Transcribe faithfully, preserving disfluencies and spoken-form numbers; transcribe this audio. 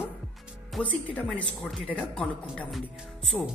Cosec theta minus cot తీటాగా కనుక్కుంటామండి. So.